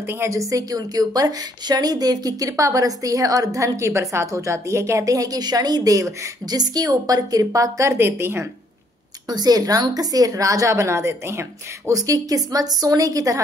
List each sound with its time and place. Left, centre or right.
0.0 s a woman's voice: right
9.3 s a woman's voice: right
11.9 s a woman's voice: right